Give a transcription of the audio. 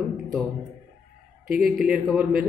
तो ठीक है, क्लियर कवर मैंने।